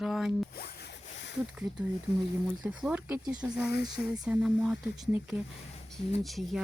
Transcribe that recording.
Ранні. Тут квітують мої мультифлорки, ті, що залишилися на маточники. Всі інші я